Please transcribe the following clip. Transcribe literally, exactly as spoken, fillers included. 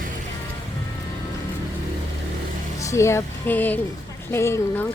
เชียร์เพลงเพลงน้อง